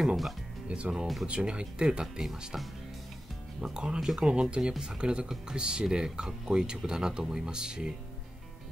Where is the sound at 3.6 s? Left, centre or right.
Centre.